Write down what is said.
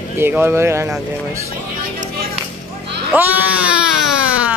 एक और बॉल कराना आते हैं बस।